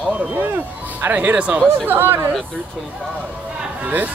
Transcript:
Yeah. I didn't hear that song. Who's the artist? 325. This?